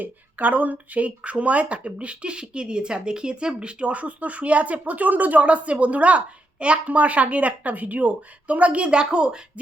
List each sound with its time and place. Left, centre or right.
0.0 s speech: right; by 9.4 s centre